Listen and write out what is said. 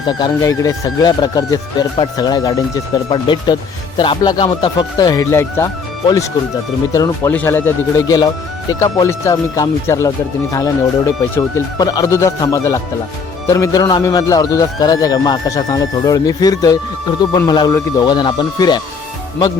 कारण का इकडे सगळ्या प्रकारचे स्पेअर पार्ट, सगळ्या गाड्यांचे स्पेअर पार्ट भेटतात. तर आपला काम होता फक्त हेडलाईटचा पॉलिश करूचा. तर मित्रांनो, पॉलिश आल्याच्या तिकडे गेलो, तेका पॉलिशचा मी काम विचारलं तर त्यांनी सांगितलं एवढे एवढे पैसे होतील, पण अर्धो तास थांबायचा लागतला. तर मित्रांनो, आम्ही म्हटलं अर्धो तास करायचा का? मग आकाशात सांगलं थोडं वेळ मी फिरतोय, तर तो पण मला लागलो की दोघं जण आपण फिरूया. मग.